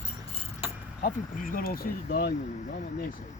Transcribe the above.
Hafif rüzgar olsaydı daha iyi olurdu ama neyse.